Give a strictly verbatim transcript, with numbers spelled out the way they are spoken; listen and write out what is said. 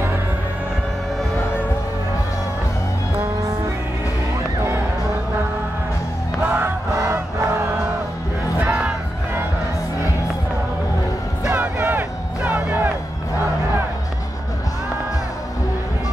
So good! So good! So good!